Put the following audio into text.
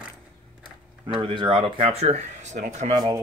Remember, these are auto capture, so they don't come out all the